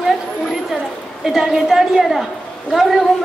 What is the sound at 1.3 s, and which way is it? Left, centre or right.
A woman's voice, centre.